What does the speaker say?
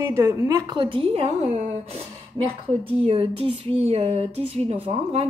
De mercredi, mercredi 18 novembre.